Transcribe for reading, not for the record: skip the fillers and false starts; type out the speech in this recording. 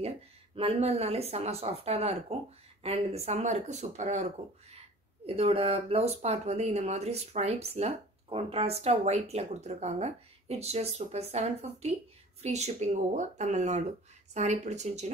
மல்மல்னாலே செம்ம சாஃப்டாக தான் இருக்கும். அண்ட் இந்த சம்மருக்கு சூப்பராக இருக்கும். இதோட ப்ளவுஸ் பார்ட் வந்து இந்த மாதிரி ஸ்ட்ரைப்ஸில் கான்ட்ராஸ்டாக ஒயிட்டில் கொடுத்துருக்காங்க. It's just ₹750, free shipping over Tamil Nadu. Saree பிடிச்சிருந்துச்சுன்னா.